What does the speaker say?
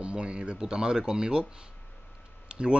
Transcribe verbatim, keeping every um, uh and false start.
muy de puta madre conmigo. Y bueno,